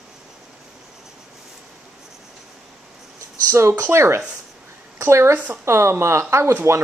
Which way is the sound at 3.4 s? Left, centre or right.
Right.